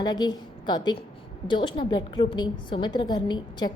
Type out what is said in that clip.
అలాగే కార్తీక్, జ్యోత్స్న బ్లడ్ గ్రూప్ని సుమిత్ర గారిని చెక్.